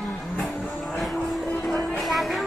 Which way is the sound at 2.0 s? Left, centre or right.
Centre.